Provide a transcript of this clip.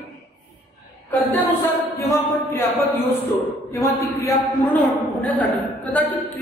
कर्त्यानुसार जेव्हा आपण क्रियापद योजतो तेव्हा ती क्रिया पूर्ण होण्यासाठी कदाचित.